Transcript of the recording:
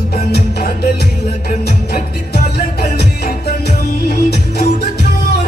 കടലിളകണം, വെട്ടിത്തലകൾ വീഴ്ത്തണം. ചുടുചോര.